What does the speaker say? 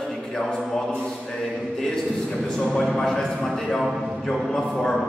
De criar os módulos em textos que a pessoa pode baixar esse material de alguma forma.